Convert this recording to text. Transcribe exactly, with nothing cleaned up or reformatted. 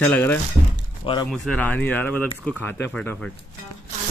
अच्छा लग रहा है और अब मुझसे रहा नहीं जा रहा, मतलब इसको खाते हैं फटाफट।